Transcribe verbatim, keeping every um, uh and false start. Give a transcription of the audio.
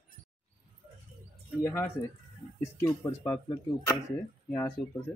यहाँ से इसके ऊपर स्पार्क प्लग के ऊपर से, यहाँ से ऊपर से।